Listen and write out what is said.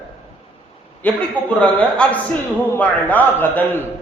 எப்படி கூப்பிடுறாங்க? அர்சில்ஹு மஅனா கதன்.